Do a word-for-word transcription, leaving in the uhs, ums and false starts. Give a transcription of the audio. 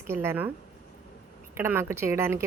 వెళ్ళాను. ఇక్కడ మాకు చేయడానికి.